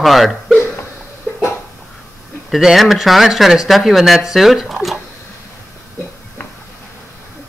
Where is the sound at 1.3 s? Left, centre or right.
Left.